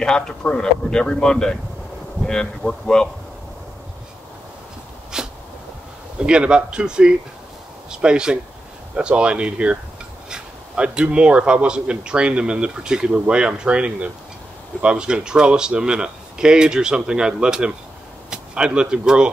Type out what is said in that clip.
You have to prune. I pruned every Monday, and it worked well. Again, about 2 feet spacing. That's all I need here. I'd do more if I wasn't going to train them in the particular way I'm training them. If I was going to trellis them in a cage or something, I'd let them grow.